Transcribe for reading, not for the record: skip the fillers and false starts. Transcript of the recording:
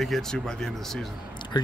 Get to by the end of the season.